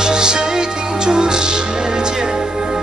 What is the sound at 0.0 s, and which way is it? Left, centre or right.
Music, right.